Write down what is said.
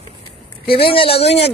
Que venga la dueña.